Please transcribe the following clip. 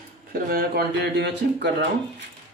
फिर मैं क्वांटिटी में चेक कर रहा हूँ।